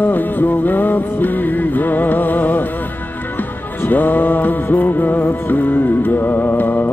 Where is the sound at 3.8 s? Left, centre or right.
Left.